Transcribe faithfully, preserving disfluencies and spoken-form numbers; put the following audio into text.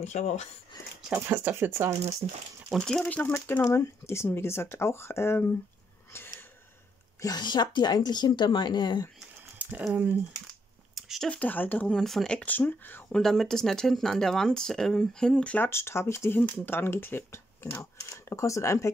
Ich habe auch, ich habe was dafür zahlen müssen. Und die habe ich noch mitgenommen. Die sind, wie gesagt, auch, ähm, ja, ich habe die eigentlich hinter meine ähm, Stiftehalterungen von Action. Und damit es nicht hinten an der Wand ähm, hinklatscht, habe ich die hinten dran geklebt. Genau. Da kostet ein Päckchen.